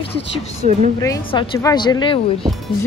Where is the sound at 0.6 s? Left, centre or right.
Right.